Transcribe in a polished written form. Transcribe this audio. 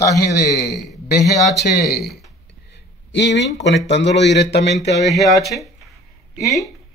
De VGH IBIN, conectándolo directamente a VGH y